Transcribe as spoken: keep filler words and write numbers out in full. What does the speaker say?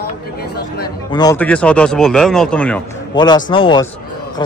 O'n oltiga savdosi bo'ldi, o'n olti million. Bolasi Navoz.